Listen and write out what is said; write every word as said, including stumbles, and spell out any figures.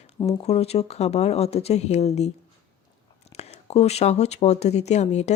মুখরোচক খাবার, অথচ হেলদি। খুব সহজ পদ্ধতিতে আমি এটা।